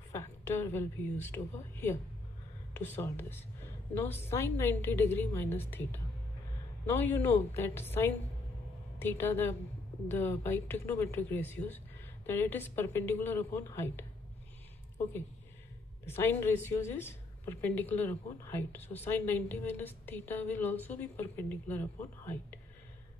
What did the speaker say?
Factor will be used over here to solve this. Now sine 90 degree minus theta. Now you know that sine theta, the by trigonometric ratios, that it is perpendicular upon height. Okay, the sine ratios is perpendicular upon height. So sine 90 minus theta will also be perpendicular upon height.